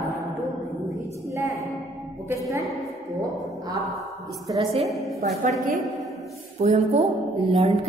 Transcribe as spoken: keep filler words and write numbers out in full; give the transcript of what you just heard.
Want to view his land. Okay student, तो आप इस तरह से पढ़ पढ़ के पोएम को लर्न।